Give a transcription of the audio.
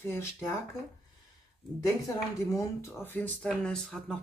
Stärke. Denkt daran, die Mondfinsternis hat noch